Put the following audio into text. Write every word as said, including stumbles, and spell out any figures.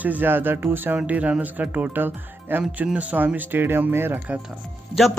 ज़्यादा दो सौ सत्तर रन का total M Chinnaswamy stadium में रखा था। जब।